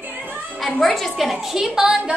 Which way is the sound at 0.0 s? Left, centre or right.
Right.